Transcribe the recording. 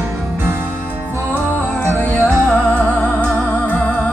Forever young.